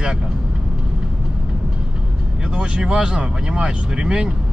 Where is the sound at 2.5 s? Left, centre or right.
Right.